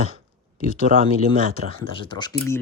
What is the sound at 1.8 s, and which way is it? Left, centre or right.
Speech, centre.